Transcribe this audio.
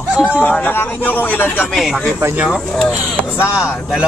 Bilangin nyo kung ilan kami. Nakita nyo? Isa, dalawa.